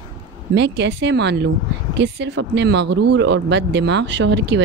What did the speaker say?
मैं कैसे मान लूँ कि सिर्फ अपने मगरूर और बददिमाग शौहर की।